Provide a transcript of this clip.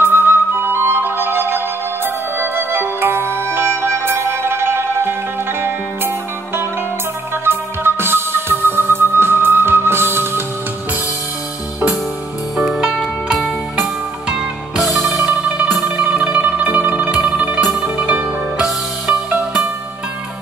(no speech)